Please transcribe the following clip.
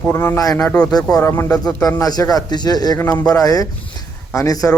पूर्ण नायनाट होतोय. कोरामंडलचं तणनाशक अतिशय एक नंबर आहे आणि सर्व.